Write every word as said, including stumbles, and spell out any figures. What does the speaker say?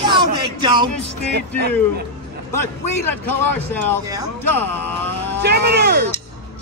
No, they don't. Yes, they do. But we like to call ourselves yeah. the Geminers!